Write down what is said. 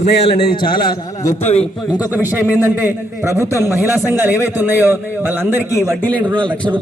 నిర్ణయాలు అనేది చాలా గొప్పవి. ఇంకొక విషయం ఏంటంటే ప్రభుత్వం మహిళా సంఘాలు ఏవైతే ఉన్నాయో వాళ్ళందరికీ వడ్డీ లేని రుణాలు 1,00,000.